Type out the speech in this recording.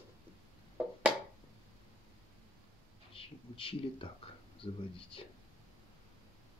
Учили так заводить.